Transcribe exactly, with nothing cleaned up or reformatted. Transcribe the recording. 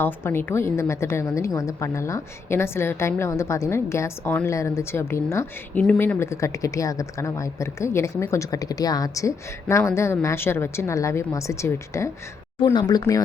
Of பண்ணிவிட்டும் இந்த மெத்தடை வந்து நீங்கள் வந்து பண்ணலாம். ஏன்னா சில டைமில் வந்து பார்த்திங்கன்னா கேஸ் ஆனில் இருந்துச்சு அப்படின்னா இன்னுமே நம்மளுக்கு கட்டி கட்டியாக ஆகிறதுக்கான வாய்ப்பு இருக்குது. எனக்குமே கொஞ்சம் கட்டி கட்டியாக ஆச்சு. நான் வந்து அதை மேஷர் வச்சு நல்லாவே மசிச்சு விட்டுட்டேன். இப்போது நம்மளுக்குமே.